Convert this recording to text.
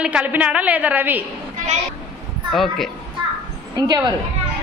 కలిపినాడా లేదా రవి? ఓకే, ఇంకెవరు?